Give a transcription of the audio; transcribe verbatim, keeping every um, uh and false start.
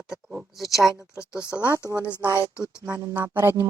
Таку звичайну просту салатову, не знаю, тут у мене на передньому.